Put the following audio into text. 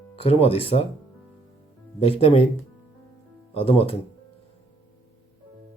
Kırmadıysa beklemeyin. Adım atın.